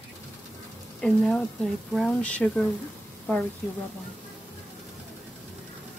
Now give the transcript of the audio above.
And now I put a brown sugar barbecue rub on.